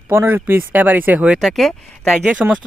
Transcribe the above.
15 piece এভারেজে হয়ে থাকে। তাই যে সমস্ত